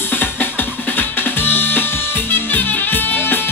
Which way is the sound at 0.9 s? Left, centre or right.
Left.